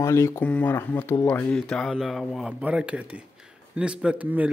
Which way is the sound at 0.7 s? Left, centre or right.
Left.